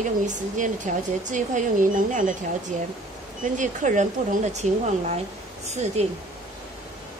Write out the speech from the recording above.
用于时间的调节，这一块用于能量的调节，根据客人不同的情况来设定。